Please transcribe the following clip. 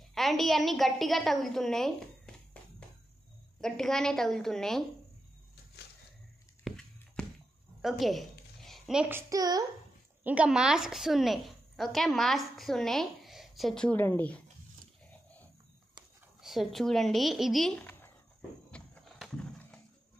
And ఇవన్నీ గట్టిగా తగులుతున్నాయి, గట్టిగానే తగులుతున్నాయి. ఓకే, నెక్స్ట్ ఇంకా మాస్క్స్ ఉన్నాయి. ఓకే, మాస్క్స్ ఉన్నాయి. సో చూడండి ఇది.